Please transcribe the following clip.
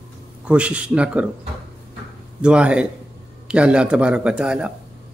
कोशिश न करो। दुआ है कि अल्लाह तबारक व तआला।